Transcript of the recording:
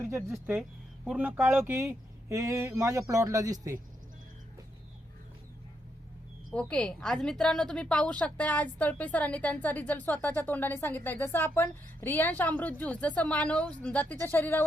Result दिसते, पूर्ण काळोखी हे माझ्या प्लॉटला दिसते. ओके, आज मित्रांनो तुम्ही पाहू शकताय, आज तळपे सरांनी त्यांचा रिझल्ट स्वतःच्या तोंडाने सांगितलाय. जसं आपण रियांश अमृत ज्यूस जसं मानव जातीच्या शरीरावर.